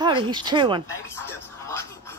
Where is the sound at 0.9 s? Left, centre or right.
Centre.